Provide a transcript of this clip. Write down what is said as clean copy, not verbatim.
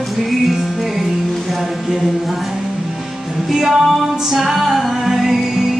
Everything, gotta get in line, gotta be on time.